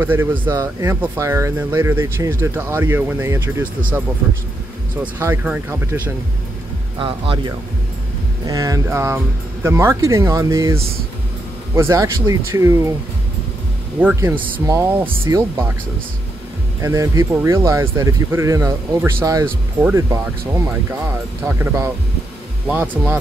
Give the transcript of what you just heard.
With it, it was amplifier, and then later they changed it to audio when they introduced the subwoofers. So it's high current competition audio. And the marketing on these was actually to work in small sealed boxes. And then people realized that if you put it in an oversized ported box, oh my God, talking about lots and lots.